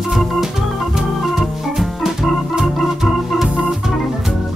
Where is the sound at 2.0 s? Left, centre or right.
Centre.